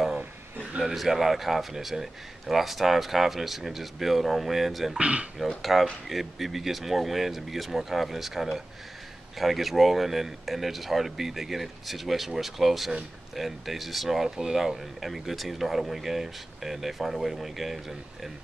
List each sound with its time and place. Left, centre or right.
0.9 s speech: centre
4.9 s speech: right
5.6 s speech: centre